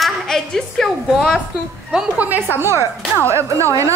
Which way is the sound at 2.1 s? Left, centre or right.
Right.